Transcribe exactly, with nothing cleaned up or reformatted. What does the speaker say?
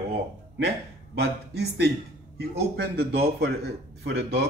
War, ne? But instead, he opened the door for, uh, for the dog.